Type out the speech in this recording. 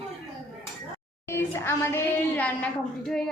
আমাদের রান্না কমপ্লিট হয়ে।